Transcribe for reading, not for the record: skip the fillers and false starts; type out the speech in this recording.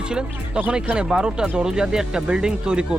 ছিলেন, তখন এখানে 12টা দরজা দিয়ে একটা বিল্ডিং তৈরি।